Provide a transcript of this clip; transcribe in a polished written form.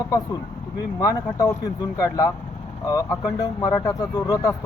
पासून तुम्ही मान खटाव पिंजून काढला. अखंड मराठाचा जो रथ असतो.